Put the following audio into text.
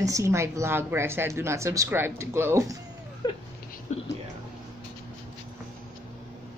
See my vlog where I said do not subscribe to Globe. Yeah.